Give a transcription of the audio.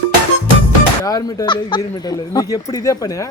యారు మీటర్ లేదు, gear metre లేదు, మీకు ఎప్పుడు ఇదే పనే?